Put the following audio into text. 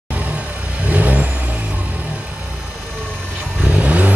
(no speech)